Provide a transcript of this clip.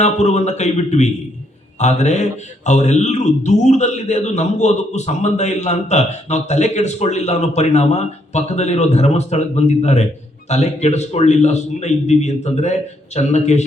ಪುರವನ್ನು ಕೈ ಬಿಟ್ವಿ. ಆದರೆ ಅವರೆಲ್ಲರೂ ದೂರದಲ್ಲಿದೆ ಅದು, ನಮಗೂ ಅದಕ್ಕೂ ಸಂಬಂಧ ಇಲ್ಲ ಅಂತ ನಾವು ತಲೆ ಕೆಡಿಸ್ಕೊಳ್ಳಿಲ್ಲ ಅನ್ನೋ ಪರಿಣಾಮ ಪಕ್ಕದಲ್ಲಿರೋ ಧರ್ಮಸ್ಥಳಕ್ಕೆ ಬಂದಿದ್ದಾರೆ. ತಲೆ ಕೆಡಿಸ್ಕೊಳ್ಳಿಲ್ಲ, ಸುಮ್ಮನೆ ಇದ್ದೀವಿ ಅಂತಂದ್ರೆ ಚನ್ನಕೇಶವ.